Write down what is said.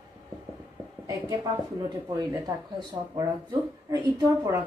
একেপাহ ফুলতে পৰিলে তাক হয় স্বপৰাগযোগ আৰু ইতৰ পৰাগ।